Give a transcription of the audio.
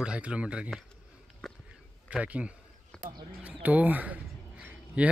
2.5 kilometre की trekking. तो ये।